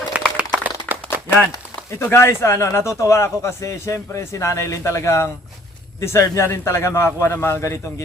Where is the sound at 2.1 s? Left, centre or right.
Left.